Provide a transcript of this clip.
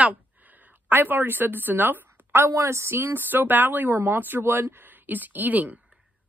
Now, I've already said this enough. I want a scene so badly where Monster Blood is eating.